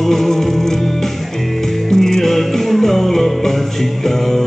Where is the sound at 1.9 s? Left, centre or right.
Centre.